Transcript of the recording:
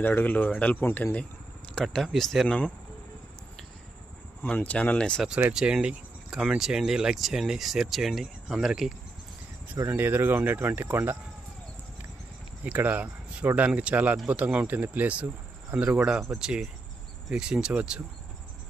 అడుగులు వెడల్పు ఉంటుంది కట్ట విస్తీర్ణము. మన ఛానల్ని సబ్స్క్రైబ్ చేయండి, కామెంట్ చేయండి, లైక్ చేయండి, షేర్ చేయండి అందరికీ. చూడండి, ఎదురుగా ఉండేటువంటి కొండ ఇక్కడ చూడడానికి చాలా అద్భుతంగా ఉంటుంది ప్లేసు. అందరూ కూడా వచ్చి వీక్షించవచ్చు.